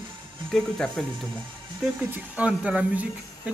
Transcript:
Dès que tu appelles le démon, dès que tu entres dans la musique et